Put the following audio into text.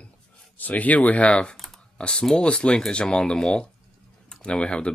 So here we have a smallest linkage among them all. Then we have the